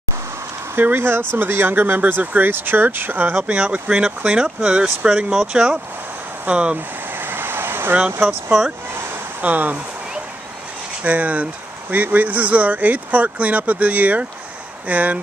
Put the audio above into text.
Here we have some of the younger members of Grace Church helping out with Greenup Cleanup. They're spreading mulch out around Tufts Park. And this is our 8th park cleanup of the year, and